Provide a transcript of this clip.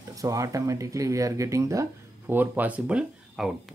So automatically we are getting the 4 possible output.